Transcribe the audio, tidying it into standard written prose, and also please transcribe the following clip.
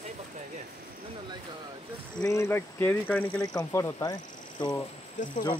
नहीं, like carry करने के लिए कंफर्ट होता है, तो जो।